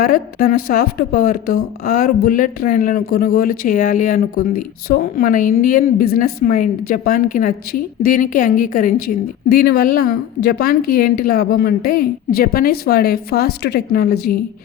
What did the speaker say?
భారత్ తన soft పవర్తో 6 bullet ట్రైన్లను కొనుగోలు చేయాలి అనుకుంది. సో మన Indian business mind జపాన్కి నచ్చి దీనికి అంగీకరించింది. దీనివల్ల జపాన్కి ఏంటి లాభం అంటే, జపనీస్ వాడే ఫాస్ట్ టెక్నాలజీ.